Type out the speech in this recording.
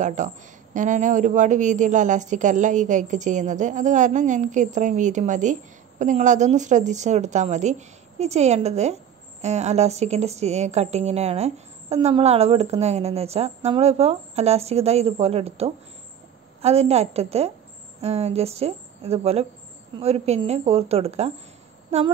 കേട്ടോ. ഞാനങ്ങനെ ഒരുപാട് വീതിയുള്ള അലാസ്റ്റിക് അല്ല ഈ കൈക്ക് ചെയ്യുന്നത്, അത് കാരണം ഞങ്ങൾക്ക് ഇത്രയും വീതി മതി. അപ്പോൾ നിങ്ങളതൊന്ന് ശ്രദ്ധിച്ച് കൊടുത്താൽ മതി. ഇനി ചെയ്യേണ്ടത് അലാസ്റ്റിക്കിന്റെ കട്ടിങ്ങിനാണ്. അത് നമ്മൾ അളവെടുക്കുന്നത് എങ്ങനെയാണെന്ന് വെച്ചാൽ, നമ്മളിപ്പോൾ അലാസ്റ്റിക് ഇതാ ഇതുപോലെ എടുത്തു, അതിന്റെ അറ്റത്ത് ജസ്റ്റ് ഇതുപോലെ ഒരു പിന്ന് കോർത്ത് കൊടുക്കുക. നമ്മൾ.